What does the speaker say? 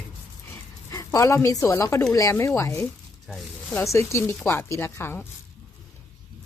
เพราะเรามีสวนเราก็ดูแลไม่ไหว ใช่เลย เราซื้อกินดีกว่าปีละครั้ง